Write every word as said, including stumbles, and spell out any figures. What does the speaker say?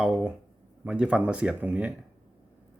เอาไม้จิ้มฟันมาเสียบตรงนี้